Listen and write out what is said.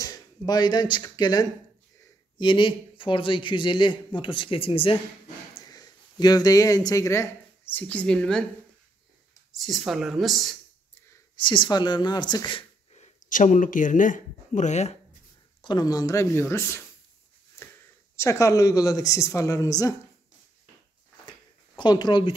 Bayiden çıkıp gelen yeni Forza 250 motosikletimize gövdeye entegre 8000 lümen sis farlarımız. Sis farlarını artık çamurluk yerine buraya konumlandırabiliyoruz. Çakarla uyguladık sis farlarımızı. Kontrol.